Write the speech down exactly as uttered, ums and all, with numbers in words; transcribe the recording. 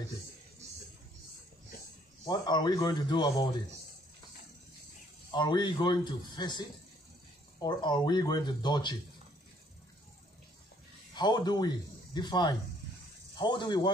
What are we going to do about it? Are we going to face it or are we going to dodge it? How do we define? How do we want